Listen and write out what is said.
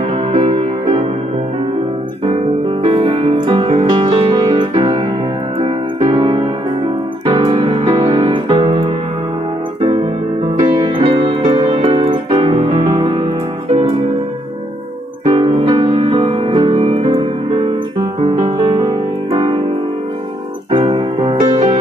(no speech)